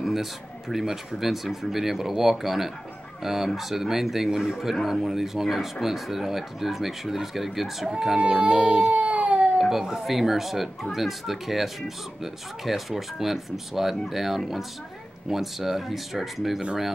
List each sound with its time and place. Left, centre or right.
0.0 s speech: centre
8.2 s speech: right
8.9 s baby cry: right
9.6 s speech: centre